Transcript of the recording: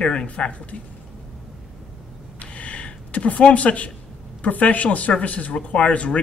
Chairing faculty. To perform such professional services requires